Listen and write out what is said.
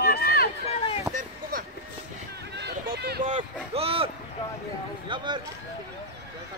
Sterk, kom maar. De bal toe, Mark. Door. Jammer.